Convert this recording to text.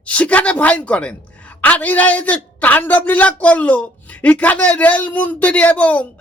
সেখানে ফাইন করেন। আর এরা এই যে তাণ্ডব লীলা করলো, এখানে রেলমন্ত্রী এবং